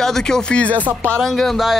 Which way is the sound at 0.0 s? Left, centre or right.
Centre.